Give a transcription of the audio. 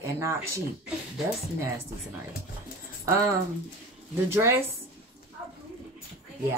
And not cheap. That's nasty tonight. The dress, yeah,